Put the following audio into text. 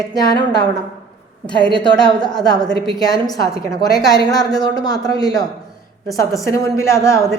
ജ്ഞാനം ഉണ്ടാവണം, ധൈര്യത്തോടെ അത് അവതരിപ്പിക്കാനും സാധിക്കണം. കുറേ കാര്യങ്ങൾ അറിഞ്ഞതുകൊണ്ട് മാത്രമില്ലല്ലോ, ഒരു സദസ്സിന് മുൻപിൽ അത്.